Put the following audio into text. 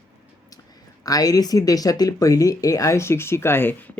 Iris ही देशातील पहिली AI शिक्षिका आहे.